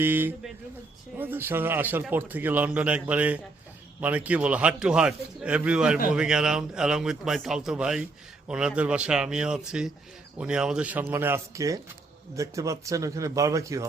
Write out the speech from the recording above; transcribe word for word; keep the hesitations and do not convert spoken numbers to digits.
Bedroom হচ্ছে। আমাদের সাথে আসার পর থেকে লন্ডন একবারে মানে কি বলো, heart to heart, everywhere moving around along with my তালতো ভাই। ওনাদের বাসায় আমিও আছি। উনি আমাদের সম্মানে আজকে দেখতে পাচ্ছেন ওখানে বারবাকিউ।